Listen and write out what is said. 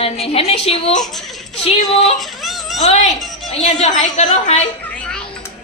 અને હેને શિવું, શિવું, ઓય, અહીંયા જો, હાય કરો, હાય.